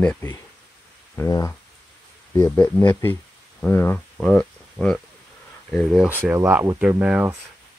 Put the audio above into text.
Nippy. Yeah. Be a bit nippy. Yeah. What? They'll say a lot with their mouth.